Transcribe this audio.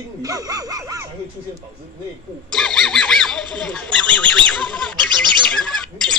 理有问题，才会出现导致内部。如果像这种。